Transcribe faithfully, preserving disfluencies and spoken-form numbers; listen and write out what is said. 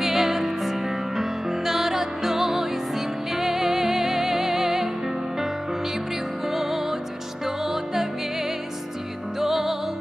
Смерти на родной земле не приходят что-то вести долго.